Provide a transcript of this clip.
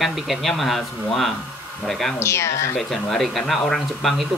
Kan tiketnya mahal semua. Mereka ngundurnya sampai Januari karena orang Jepang itu.